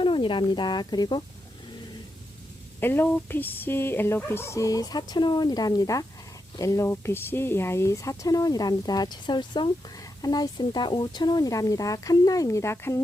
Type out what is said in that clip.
4,000원이랍니다. 그리고 엘로피시 4,000원이랍니다. 엘로피시 이 아이 4,000원이랍니다. 채설송 하나 있습니다. 5,000원이랍니다. 칸나입니다.